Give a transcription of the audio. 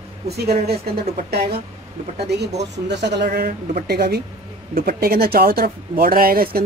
उसी कलर का इसके अंदर दुपट्टा आएगा। दुपट्टा देखिए बहुत सुंदर सा कलर है दुपट्टे का भी। दुपट्टे के अंदर चारों तरफ बॉर्डर आएगा इसके अंदर।